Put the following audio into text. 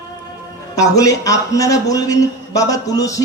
তাহলে আপনারা বলবেন বাবা তুলসী।